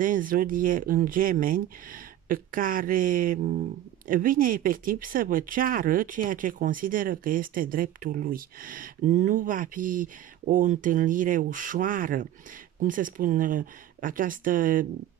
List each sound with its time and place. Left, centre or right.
0.0 s speech: right